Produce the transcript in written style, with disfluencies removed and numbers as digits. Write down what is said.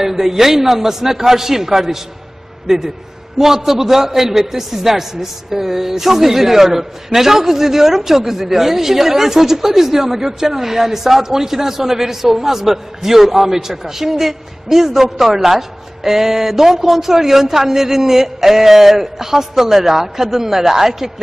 Yayınlanmasına karşıyım kardeşim dedi. Muhatabı da elbette sizlersiniz. Çok üzülüyorum. Neden? Çok üzülüyorum, çok üzülüyorum. Niye? Şimdi Ya, çocuklar izliyor ama Gökçen Hanım, yani saat 12'den sonra verirse olmaz mı diyor Ahmet Çakar. Şimdi biz doktorlar doğum kontrol yöntemlerini hastalara, kadınlara, erkeklere